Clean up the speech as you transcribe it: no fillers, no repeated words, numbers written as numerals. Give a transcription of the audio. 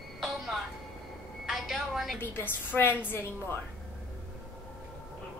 Omar, I don't want to be best friends anymore.